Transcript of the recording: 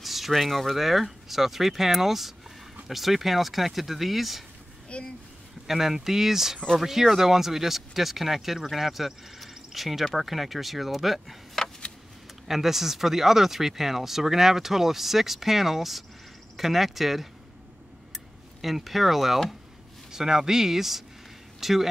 String over there. So three panels. There's three panels connected to these. And then these over here are the ones that we just disconnected. We're gonna have to change up our connectors here a little bit. And this is for the other three panels. So we're gonna have a total of six panels connected in parallel. So now these two